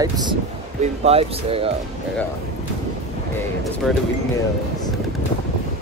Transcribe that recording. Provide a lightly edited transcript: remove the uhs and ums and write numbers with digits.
Pipes, wind pipes. There you go. There you go. Okay, that's where the windmills.